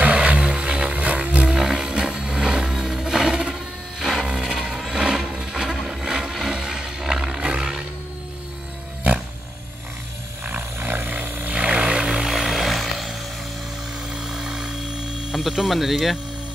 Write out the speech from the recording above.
감도 좀만 느리게.